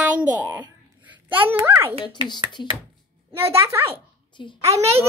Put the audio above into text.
There. Then why? That is T. No, that's right. T. I made.